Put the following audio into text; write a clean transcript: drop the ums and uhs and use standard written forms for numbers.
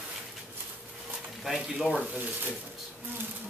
And thank you, Lord, for this difference.